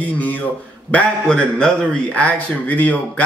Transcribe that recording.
Neil, back with another reaction video.